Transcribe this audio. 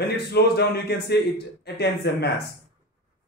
When it slows down, you can say it attains a mass.